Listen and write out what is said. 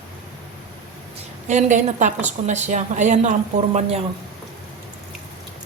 Ayan guys, natapos ko na siya. Ayan na ang forma niya. Oh.